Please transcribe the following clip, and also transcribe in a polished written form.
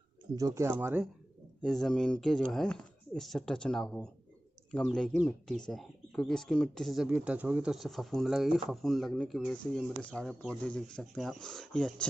जो कि हमारे इस ज़मीन के जो है इससे टच ना हो, गमले की मिट्टी से, क्योंकि इसकी मिट्टी से जब ये टच होगी तो इससे फफूंद लगेगी। फफूंद लगने की वजह से ये मेरे सारे पौधे देख सकते हैं आप, ये अच्छे।